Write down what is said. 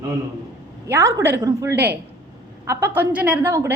யார் கூட இருக்கணும் ஃபுல் டே? அப்பா கொஞ்ச நேரம் தான் உன் கூட.